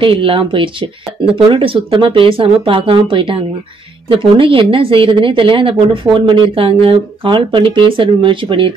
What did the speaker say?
இல்லாம போயிடுச்சு. இந்த பொண்ணுகிட்ட சுத்தமா பேசாம பார்க்காம போயிட்டாங்களாம். இந்த பொண்ணுக்கு என்ன செய்யறதுனே தெரியல. அந்த பொண்ணு ஃபோன் பண்ணியிருக்காங்க, கால் பண்ணி பேச முயற்சி பண்ணியிருக்காங்க.